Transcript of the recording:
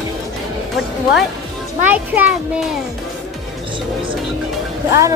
What? My Trap Man. I don't.